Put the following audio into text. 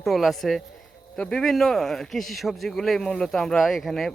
পটল আছে। তো বিভিন্ন কৃষি সবজিগুলোই মূলত আমরা এখানে।